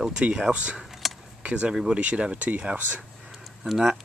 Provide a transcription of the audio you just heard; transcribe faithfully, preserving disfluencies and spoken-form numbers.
Little tea house, because everybody should have a tea house, and that.